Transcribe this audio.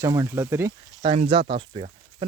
म्हटलं तरी टाईम जात असतो या. पण.